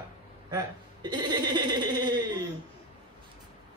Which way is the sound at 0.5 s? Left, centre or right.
Centre.